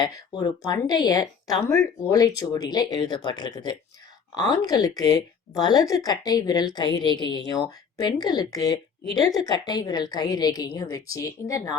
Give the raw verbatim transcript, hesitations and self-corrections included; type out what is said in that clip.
ஒரு பண்டைய தமிழ் ஓலைச்சுவடியில எழுதப்பட்டிருக்குது. ஆண்களுக்கு வலது கட்டை விரல் கைரேகையையும் பெண்களுக்கு இடது கட்டை விரல் கைரேகையையும் வச்சு இந்த.